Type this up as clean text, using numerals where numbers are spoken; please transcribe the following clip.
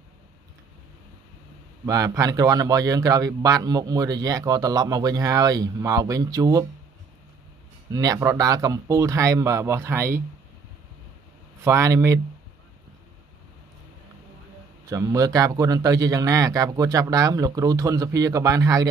បាទផាន់គ្រាន់របស់យើងក្រោយពីបាត់មុខមួយរយៈក៏ត្រឡប់មកវិញហើយមកវិញជួបអ្នកប្រដាល់កំពូលថែមរបស់ថៃហ្វានីមីតចាំមើលការប្រកួតនឹងទៅជាយ៉ាងណាការប្រកួតចាប់ផ្ដើមលោកគ្រូធុនសភាក៏បានហៅ។